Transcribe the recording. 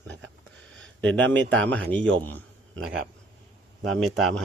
นะครับ เหรียญด้านเมตตามหานิยมนะครับ ด้านเมตตามหา